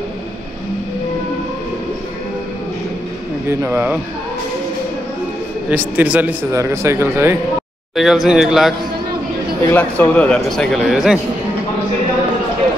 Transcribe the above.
गिर्नु भयो हो। Yes 43,000को cycle छ है। साइकल चाहिँ 1,14,000को साइकल हो यो चाहिँ।